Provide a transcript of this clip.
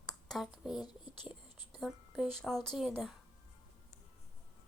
Tak 1, 2, 3, 4, 5, 6, 7.